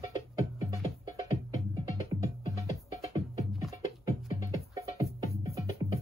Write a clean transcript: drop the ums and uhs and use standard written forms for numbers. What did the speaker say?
(no speech)